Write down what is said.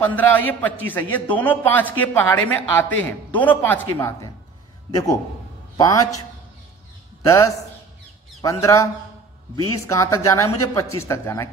15, ये 25 है, ये दोनों 5 के पहाड़े में आते हैं, दोनों 5 के में आते हैं। देखो 5, 10, 15, 20, कहां तक जाना है मुझे? 25 तक जाना है।